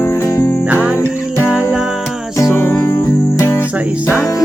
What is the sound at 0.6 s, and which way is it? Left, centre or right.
Music, centre.